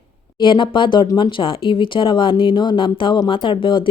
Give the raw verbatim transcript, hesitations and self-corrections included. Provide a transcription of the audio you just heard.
ಏನಪ್ಪಾ ದೊಡ್ಡ ಮನುಷ್ಯ, ಈ ವಿಚಾರವ ನೀನು ನಮ್ಮ ತಾವ ಮಾತಾಡ್ಬೋದು.